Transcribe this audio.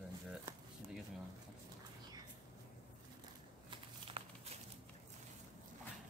感觉现在有什么？